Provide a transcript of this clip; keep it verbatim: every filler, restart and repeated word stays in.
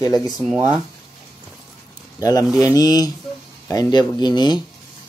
Lagi semua. Dalam dia ni kain dia begini.